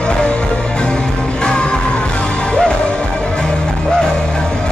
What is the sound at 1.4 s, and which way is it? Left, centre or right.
Music, centre.